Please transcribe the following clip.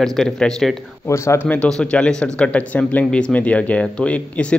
Hertz का refresh rate और साथ में 240 हर्ट्ज़ का टच सैम्पलिंग भी इसमें दिया गया है। तो एक इसी।